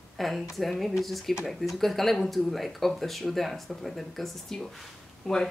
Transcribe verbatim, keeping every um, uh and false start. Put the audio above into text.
And uh, maybe just keep like this because I cannot even do like off the shoulder and stuff like that because it's still wide.